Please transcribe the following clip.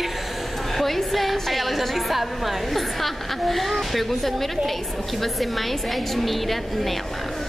Pois é, gente. Aí ela já nem sabe mais. Pergunta número 3. O que você mais admira nela?